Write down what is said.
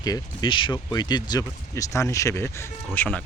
বিশ্ব ঐতিহ্য স্থান হিসেবে ঘোষণা।